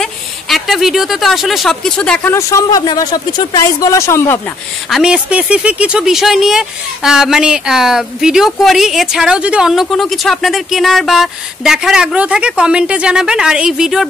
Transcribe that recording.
একটা ভিডিওতে তো আসলে সবকিছু দেখানো সম্ভব না বা সবকিছুর প্রাইস বলা সম্ভব না। আমি স্পেসিফিক কিছু বিষয় নিয়ে মানে ভিডিও করি। এছাড়াও যদি অন্য কোনো কিছু আপনাদের কেনার বা দেখার আগ্রহ থাকে কমেন্টে জানাবেন। আর এই ভিডিওর